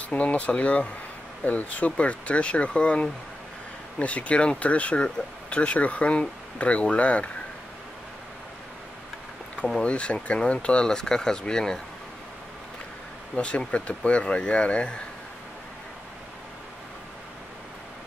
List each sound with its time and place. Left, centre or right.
0.1 s speech: left
9.8 s speech: left
13.7 s speech: left